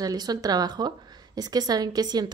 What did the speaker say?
Realizo el trabajo es que saben que siento.